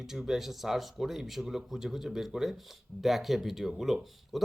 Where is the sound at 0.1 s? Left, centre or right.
Centre.